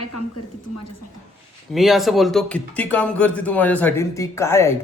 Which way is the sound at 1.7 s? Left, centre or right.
Centre.